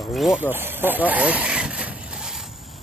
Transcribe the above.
What the fuck that was.